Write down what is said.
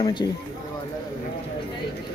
चाहिए।